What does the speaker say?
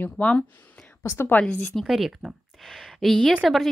К вам поступали здесь некорректно. Если обратить